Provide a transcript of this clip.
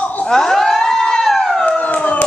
Oh!